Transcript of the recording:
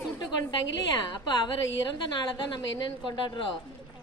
சுட்டு கொண்டுட்டாங்க இல்லையா? அப்போ அவர் இறந்த நாளை தான் நம்ம என்னன்னு கொண்டாடுறோம்.